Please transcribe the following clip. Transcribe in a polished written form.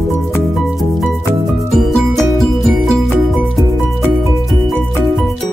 (no speech)